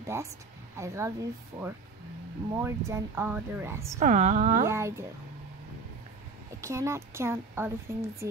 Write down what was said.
Best. I love you for more than all the rest. Aww. Yeah, I do. I cannot count all the things.